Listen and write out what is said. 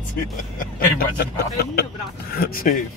Immaginavo. È il mio braccio. Sì.